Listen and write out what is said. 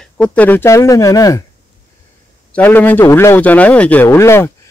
꽃대를 자르면 이제 올라오잖아요. 이게.